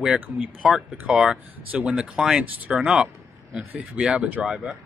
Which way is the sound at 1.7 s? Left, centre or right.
Right.